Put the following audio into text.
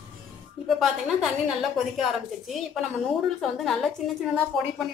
இப்போ பார்த்தீங்கன்னா தண்ணி நல்லா கொதிக்க ஆரம்பிச்சிருச்சு. இப்போ நம்ம நூடுல்ஸ் வந்து நல்லா சின்ன சின்னதாக பொடி பண்ணி